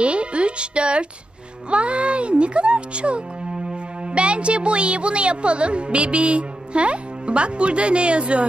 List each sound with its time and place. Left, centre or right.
0.0 s a woman's voice: right